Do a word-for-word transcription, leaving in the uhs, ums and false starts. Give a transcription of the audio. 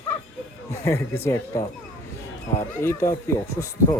কিছু একটা। আর এইটা কি অসুস্থ?